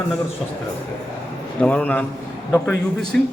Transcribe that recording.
नगर स्वस्थ रहे। તમારું નામ? Doctor UB Singh.